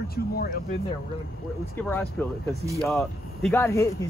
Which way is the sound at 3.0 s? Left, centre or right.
Centre.